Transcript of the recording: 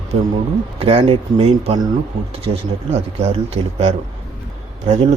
33 granite main పనులను పూర్తి చేసినట్లు అధికారులు తెలిపారు. ప్రజలు.